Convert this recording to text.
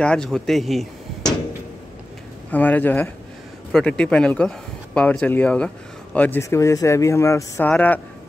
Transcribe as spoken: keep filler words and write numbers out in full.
Charge होते ही हमारा जो है प्रोटेक्टिव पैनल को पावर चल गया होगा और जिसकी वजह से अभी हमारा सारा।